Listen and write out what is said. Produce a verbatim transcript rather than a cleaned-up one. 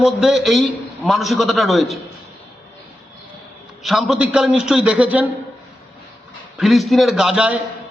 মধ্যে এই মানসিকতাটা রয়েছে। সাম্প্রতিককালে নিশ্চয়ই দেখেছেন ফিলিস্তিনের গাজায়।